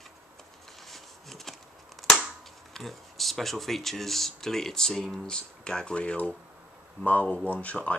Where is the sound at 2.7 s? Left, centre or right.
Centre; by 7.9 s left.